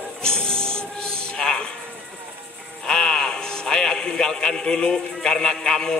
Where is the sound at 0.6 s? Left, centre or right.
Centre.